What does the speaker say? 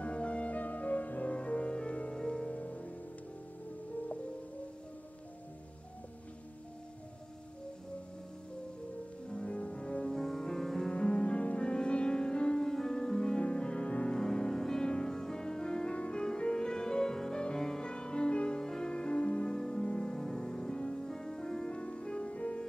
(no speech)